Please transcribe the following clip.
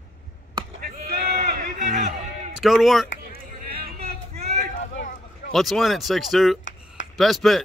Let's go to work. Let's win it 6-2. Best pitch.